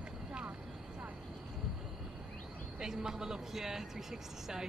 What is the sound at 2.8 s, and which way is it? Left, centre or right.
Speech, right.